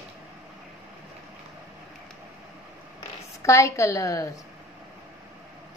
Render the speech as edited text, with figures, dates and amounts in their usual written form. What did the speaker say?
Sky color.